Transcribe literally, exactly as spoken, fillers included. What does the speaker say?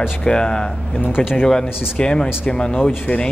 Tática, eu nunca tinha jogado nesse esquema, é um esquema novo, diferente.